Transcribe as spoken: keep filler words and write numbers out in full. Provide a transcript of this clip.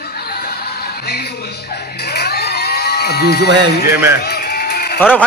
अब जीशु भाई आई। ये मैं। सौरभ।